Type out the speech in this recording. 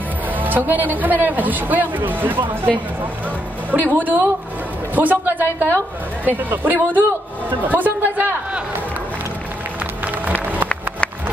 정면에는 카메라를 봐주시고요. 네. 우리 모두 보성가자 할까요? 네. 우리 모두 보성가자!